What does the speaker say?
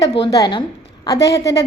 പൂന്താനം അദ്ദേഹത്തിന്റെ.